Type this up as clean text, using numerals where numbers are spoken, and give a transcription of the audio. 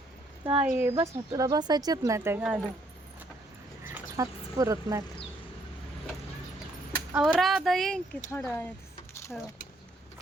काय बस, तुला बसायचेच नाही त्या गाडी, हातच पुरत नाहीत. अहो राधा येईन की थोड्या वेळात. हो.